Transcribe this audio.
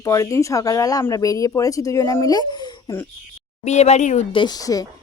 পরের দিন সকালবেলা আমরা বেরিয়ে পড়েছি দুজনে মিলে বিয়ে বাড়ির উদ্দেশ্যে।